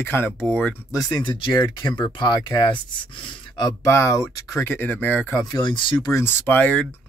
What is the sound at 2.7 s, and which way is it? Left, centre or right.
Speech, left.